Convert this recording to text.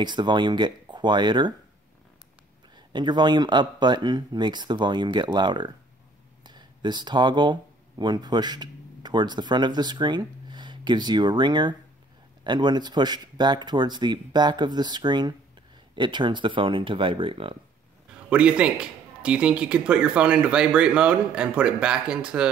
Makes the volume get quieter, and your volume up button makes the volume get louder. This toggle, when pushed towards the front of the screen, gives you a ringer, and when it's pushed back towards the back of the screen, it turns the phone into vibrate mode. What do you think? Do you think you could put your phone into vibrate mode and put it back into